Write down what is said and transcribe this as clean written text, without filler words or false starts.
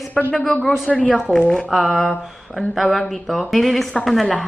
Pag nag-grocery ako, anong tawag dito? Nililista ko na lahat.